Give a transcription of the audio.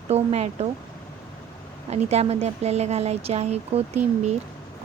Tomato आणि त्यामध्ये आपल्याला घालायचे आहे कोथिंबीर.